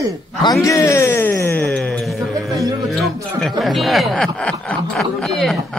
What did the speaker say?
방귀! 방귀. 방귀.